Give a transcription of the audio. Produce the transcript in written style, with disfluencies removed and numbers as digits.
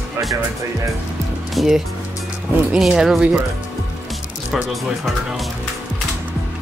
I can't like tell you head. Yeah. We need to head over here. This part goes way harder now.